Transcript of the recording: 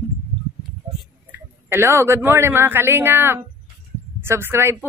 Hello, good morning mga kalingap. Subscribe po.